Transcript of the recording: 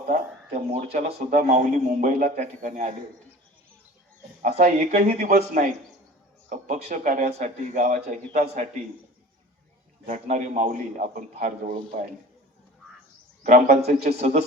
होता, त्या मोर्चाला सुद्धा माऊली मुंबईला त्या ठिकाणी आले होते. असा एकही दिवस नाही का पक्ष कार्यासाठी, गावाच्या हितासाठी झटणारे माऊली आपण फार जवळून पाहिले. ग्रामपंचायतचे सदस्य.